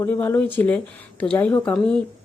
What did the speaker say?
ভালোই ছিলে। তো যাই হোক, আমি।